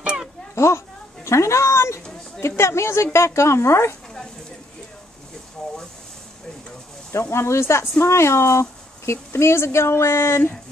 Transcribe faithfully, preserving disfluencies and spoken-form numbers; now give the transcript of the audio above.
Oh, turn it on. Get that music back on, Roy. Don't want to lose that smile. Keep the music going.